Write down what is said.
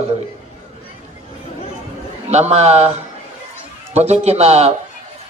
ನಮ್ಮ ಬದುಕಿನ.